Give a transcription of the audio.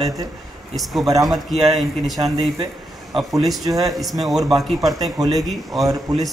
रहे थे, इसको बरामद किया है इनकी निशानदेही पे। अब पुलिस जो है इसमें और बाकी परतें खोलेगी और पुलिस।